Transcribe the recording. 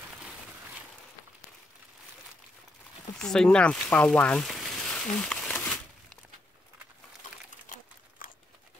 ใส่น้ำปลาหวาน